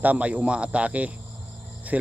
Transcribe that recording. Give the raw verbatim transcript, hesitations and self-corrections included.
Ay umaatake.